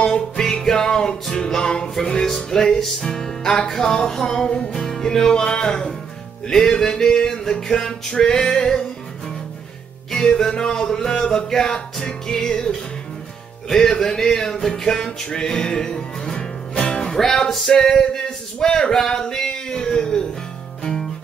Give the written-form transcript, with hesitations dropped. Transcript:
Won't be gone too long from this place I call home. You know I'm living in the country, giving all the love I've got to give, living in the country. Proud to say this is where I live.